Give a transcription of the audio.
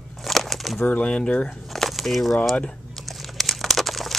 Verlander, A-Rod.